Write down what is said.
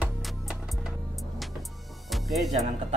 Oke, jangan